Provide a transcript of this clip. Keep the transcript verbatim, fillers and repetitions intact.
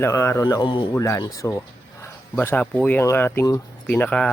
Ilang araw na umuulan. So basa po yung ating pinaka.